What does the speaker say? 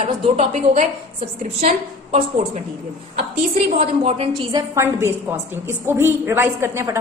पास दो टॉपिक हो गए, सब्सक्रिप्शन और स्पोर्ट्स मटेरियल। अब तीसरी बहुत इंपॉर्टेंट चीज है fund based costing, इसको भी रिवाइज करते हैं फटाफट।